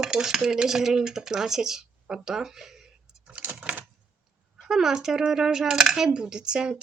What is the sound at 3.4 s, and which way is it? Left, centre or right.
Typewriter, right.